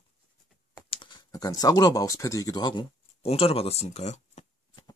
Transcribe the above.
약간 싸구려 마우스패드이기도 하고 공짜로 받았으니까요.